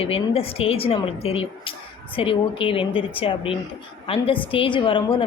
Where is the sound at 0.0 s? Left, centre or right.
Left.